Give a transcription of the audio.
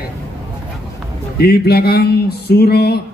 Di belakang Suro.